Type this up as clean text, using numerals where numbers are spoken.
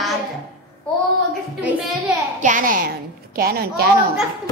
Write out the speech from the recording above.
Canon Canon Canon.